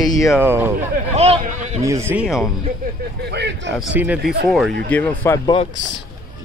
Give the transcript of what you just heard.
Museum. I've seen it before. You give them $5.